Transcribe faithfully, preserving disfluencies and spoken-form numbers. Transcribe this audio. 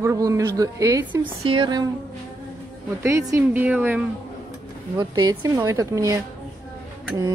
Выбор был между этим серым, вот этим белым, вот этим. Но этот мне